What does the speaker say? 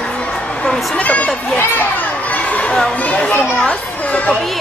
Promisiune făcută vieții. Un titlu frumos. Copiii